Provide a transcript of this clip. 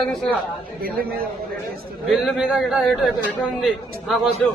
Bill మీద గిట్ట rate ఎక్కువ ఉంది, మాకు వద్దు.